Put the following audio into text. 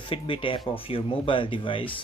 Fitbit app of your mobile device.